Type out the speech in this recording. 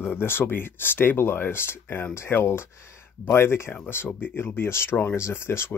This will be stabilized and held by the canvas. It'll be as strong as if this